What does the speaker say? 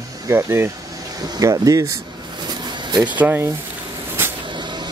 Got this exchange.